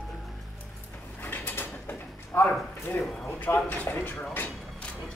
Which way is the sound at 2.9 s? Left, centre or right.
Left.